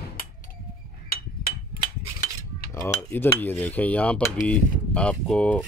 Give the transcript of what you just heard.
और इधर ये देखें, यहाँ पर भी आपको।